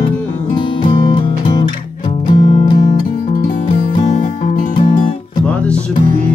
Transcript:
Ma disappear.